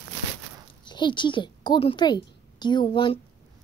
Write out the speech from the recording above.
Hey Chica, Golden Freddy, do you want